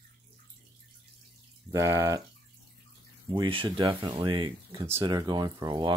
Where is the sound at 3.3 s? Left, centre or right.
Centre.